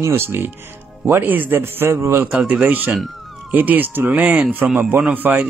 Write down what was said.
Continuously. What is that favorable cultivation? It is to learn from a bona fide